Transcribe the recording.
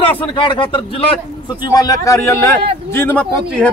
Ration card खातर जिला सचिवालय कार्यालय जींद में पहुंची है।